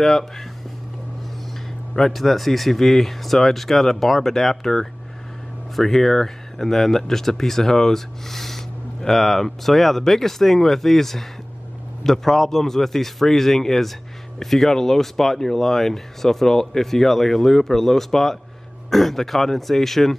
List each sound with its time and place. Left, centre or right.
0.0 s speech: centre
2.0 s speech: centre